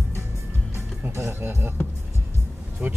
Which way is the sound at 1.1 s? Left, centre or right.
Right.